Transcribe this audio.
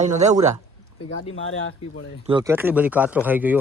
નો દે ઉરા. ગાડી મારે આખવી પડે. જો કેટલી બધી કાતરો ખાઈ ગયો.